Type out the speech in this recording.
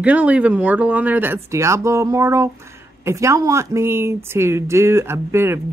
I'm going to leave Immortal on there. That's Diablo Immortal. If y'all want me to do a bit of